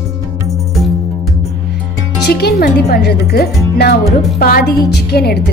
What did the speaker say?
Chicken மந்தி பண்ணுறதுக்கு நான் ஒரு பாதி சிக்கன் எடுத்து.